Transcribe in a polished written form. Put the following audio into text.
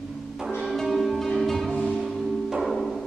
(no speech)